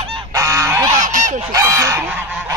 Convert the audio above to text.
Вот так кусочек посмотри.